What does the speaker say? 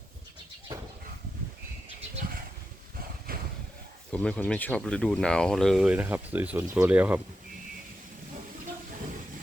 ผมเป็นคนไม่ชอบฤดูหนาวเลยนะครับโดยส่วนตัวแล้วครับ